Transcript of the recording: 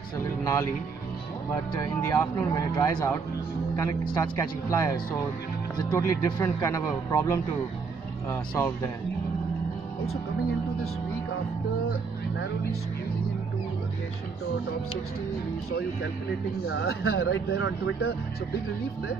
It's a little gnarly, but in the afternoon when it dries out, it kind of starts catching flyers. So it's a totally different kind of a problem to solve there. Also coming into this week after narrowly squeezing into the Asian Tour top 60, we saw you calculating right there on Twitter. So big relief there.